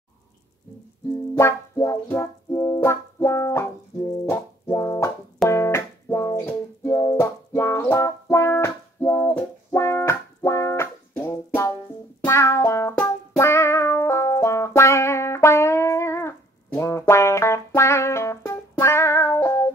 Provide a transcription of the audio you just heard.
(no speech)